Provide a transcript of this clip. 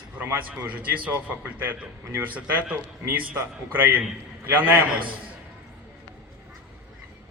В громадському житті свого факультету, університету, міста, України. Клянемось!